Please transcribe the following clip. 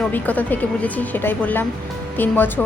অভিজ্ঞতা থেকে বুঝেছি সেটাই বললাম। 3 বছর।